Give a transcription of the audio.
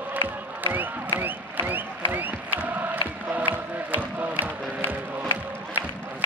はいはいはいはい。行こうぜどこまでも。